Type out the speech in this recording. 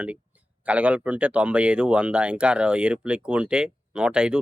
కలగలుపు ఉంటే 95, 100, ఇంకా ఎరుపులు ఎక్కువ ఉంటే 105.